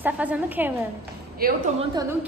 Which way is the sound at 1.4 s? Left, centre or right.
Right.